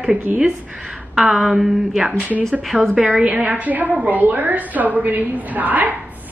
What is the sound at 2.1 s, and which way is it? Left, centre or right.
A woman's voice, right.